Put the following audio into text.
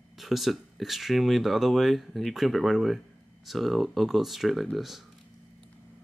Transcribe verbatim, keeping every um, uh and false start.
Twist it extremely the other way, and you crimp it right away. So it'll, it'll go straight like this.